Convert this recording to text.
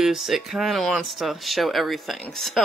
It kind of wants to show everything. So.